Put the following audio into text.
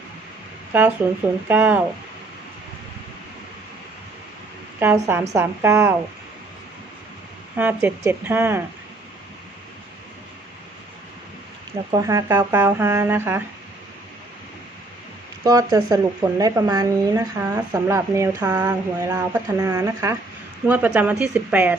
9009 9339 5775 แล้วก็5995นะคะ ก็จะสรุปผลได้ประมาณนี้นะคะสำหรับแนวทางหวยลาวพัฒนานะคะ งวดประจำวันที่ 18